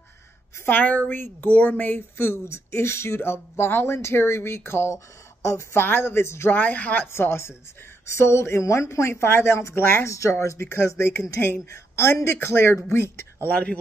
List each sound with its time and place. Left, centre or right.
0.7 s speech: left
2.1 s speech: left
6.5 s speech: left
7.1 s speech: left
9.8 s speech: left
10.0 s speech: left
13.5 s speech: left